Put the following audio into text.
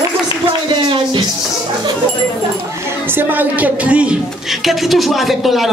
On bon sitwayen dèyè. Se mari Ketly. Ketly toujou avèk nou la.